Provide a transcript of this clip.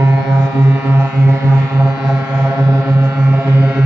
(no speech)